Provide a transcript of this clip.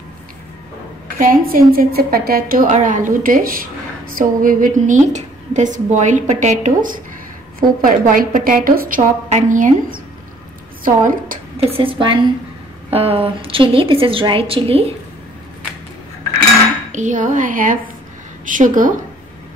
Friends, since it's a potato or aloo dish, so we would need this boiled potatoes, 4 boiled potatoes, chopped onions, salt. This is one chili, this is dry chili. And here I have sugar.